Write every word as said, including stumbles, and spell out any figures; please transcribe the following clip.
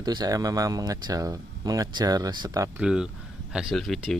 Itu saya memang mengejar mengejar stabil hasil video.